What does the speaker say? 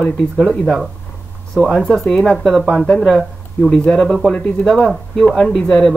ಕ್ವಾಲಿಟೀಸ್ಗಳು ಇದಾವೆ. So answers ಏನಾಗ್ತದಪ್ಪ ಅಂತಂದ್ರೆ, ಇವು ಡಿಸೈರಬಲ್ ಕ್ವಾಲಿಟೀಸ್ ಇದಾವ, ಇವು ಅನ್ಡಿಸೈರಬಲ್.